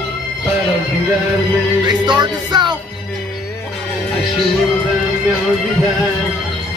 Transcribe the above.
Para olvidarme. They starting south. Ayúdame a olvidar.